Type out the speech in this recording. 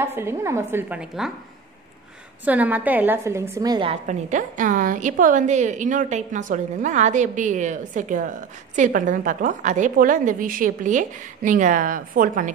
ஃபில்லிங்கும் நம்ம ஃபில் பண்ணிக்கலாம். ஸோ நான் மற்ற எல்லா ஃபில்லிங்ஸுமே இதில் ஆட் பண்ணிவிட்டு இப்போ வந்து இன்னொரு டைப் நான் சொல்லியிருந்தேங்கன்னா அதை எப்படி சீல் பண்ணுறதுன்னு பார்க்கலாம். அதே போல் இந்த வி ஷேப்லேயே நீங்கள் ஃபோல்ட் பண்ணி.